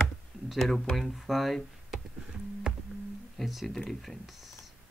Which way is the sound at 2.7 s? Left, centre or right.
Centre.